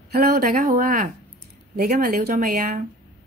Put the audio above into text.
Hello，大家好啊！你今日撩咗未啊？